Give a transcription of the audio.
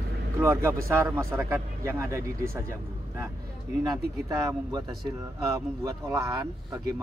Keluarga besar masyarakat yang ada di Desa Jambu. Nah, ini nanti kita membuat olahan bagaimana.